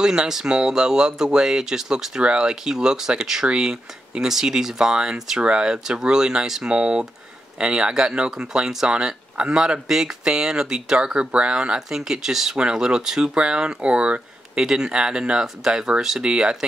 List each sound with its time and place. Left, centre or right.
0.0 s speech: centre
12.0 s speech: centre
16.2 s speech: centre